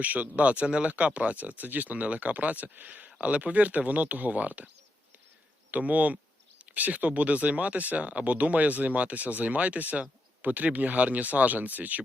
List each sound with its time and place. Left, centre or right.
0.0 s speech: right
5.7 s speech: right